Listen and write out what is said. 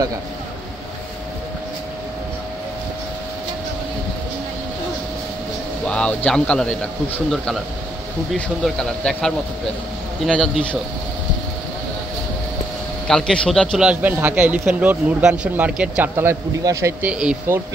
টাকা। ওয়াও, জাম কালার, এটা খুব সুন্দর কালার, খুবই সুন্দর কালার, দেখার মতো ড্রেস। 3200। কালকে সোজা চলে আসবেন Dhaka Elephant Road, Noor Mansion market, চারতলায় পূর্ণিমা সাহিত্যে এই 4।